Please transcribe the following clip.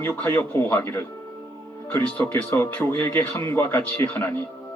양육하여 보호하기를 그리스도께서 교회에게 함과 같이 하나니.